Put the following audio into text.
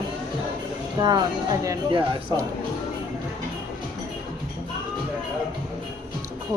Down, I did. Yeah, I saw it.